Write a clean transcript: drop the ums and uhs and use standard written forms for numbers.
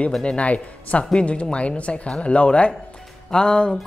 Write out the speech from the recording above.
Vấn đề này, sạc pin cho chiếc máy nó sẽ khá là lâu đấy.